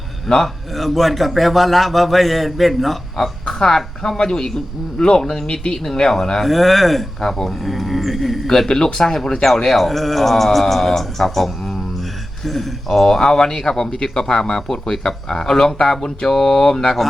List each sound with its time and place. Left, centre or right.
0.4 s a man's voice: centre
3.4 s a woman's voice: centre
7.2 s speech: centre
7.6 s a man's voice: centre
8.6 s a man's voice: left; by 12.7 s centre
12.9 s a man's voice: centre